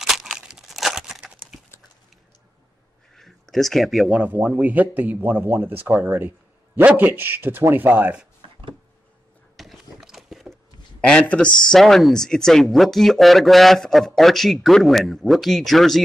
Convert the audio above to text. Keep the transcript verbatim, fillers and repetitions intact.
This can't be a one of one. We hit the one of one of this card already. Jokic to twenty-five. And for the Suns, it's a rookie autograph of Archie Goodwin. Rookie jersey.